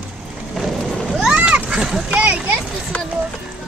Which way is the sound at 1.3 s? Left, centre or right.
Right.